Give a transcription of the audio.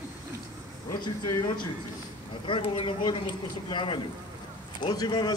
Ročnice i ročnici, na dragovoljnom vojnom osposobljavanju pozivam vas.